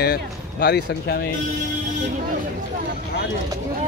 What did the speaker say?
भारी संख्या में।